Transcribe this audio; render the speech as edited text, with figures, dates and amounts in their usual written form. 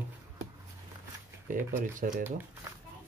Paper ఇచ్చారు ఏదో.